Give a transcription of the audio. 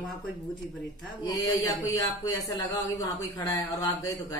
वहाँ कोई भूत ही प्रेत था वो। ये या कोई आपको ऐसा लगा होगा कि वहाँ कोई खड़ा है और आप गए तो।